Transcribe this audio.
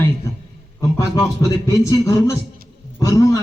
आणायचा. Compass box मध्ये pencil घरूनच भरून.